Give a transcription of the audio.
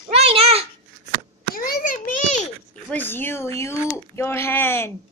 Raina! It wasn't me. It was you. Your hand.